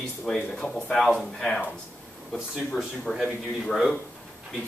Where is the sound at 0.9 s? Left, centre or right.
Centre.